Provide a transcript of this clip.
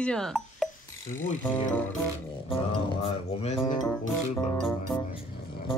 じゃん。すごい機嫌悪い。ああ、はい、ごめんね。こうするから。はいはい。